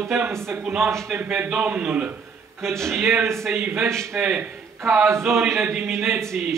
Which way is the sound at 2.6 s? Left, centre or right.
Right.